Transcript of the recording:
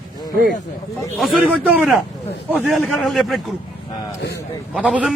অসুরি করতে হবে না, ও যে এলাকার লেফট করুক। কথা বুঝেন।